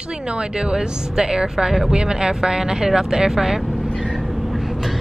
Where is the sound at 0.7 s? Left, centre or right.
Centre.